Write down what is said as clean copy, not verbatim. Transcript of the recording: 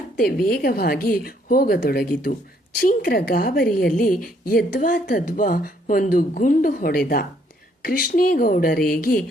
ಮತ್ತೆ ವೇಗವಾಗಿ ಹೋಗತೊಡಗಿತು. ಚಿಂಕ್ರ ಗಾಬರಿಯಲ್ಲಿ ಯದ್ವಾತದ್ವಾ ಒಂದು ಗುಂಡು ಹೊಡೆದ. ಕೃಷ್ಣೇಗೌಡ ರೇಗಿ.